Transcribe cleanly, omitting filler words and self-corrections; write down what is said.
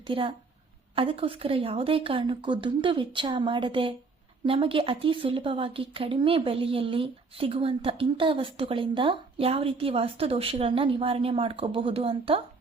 ಅದಕ್ಕೋಸ್ಕರ ಯಾವುದೇ ಕಾರಣಕ್ಕೂ ದುಂದು ವೆಚ್ಚ ಮಾಡದೆ ನಮಗೆ ಅತಿ ಸುಲಭವಾಗಿ ಕಡಿಮೆ ಬೆಲೆಯಲ್ಲಿ ಸಿಗುವಂಥ ಇಂಥ ವಸ್ತುಗಳಿಂದ ಯಾವ ರೀತಿ ವಾಸ್ತು ದೋಷಗಳನ್ನ ನಿವಾರಣೆ ಮಾಡ್ಕೋಬಹುದು ಅಂತ.